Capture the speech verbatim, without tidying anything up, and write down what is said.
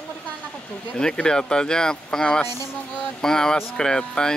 Ini kelihatannya pengawas pengawas kereta.